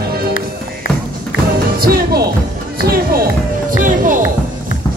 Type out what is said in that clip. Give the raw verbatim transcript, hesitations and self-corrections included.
Triple, triple, triple.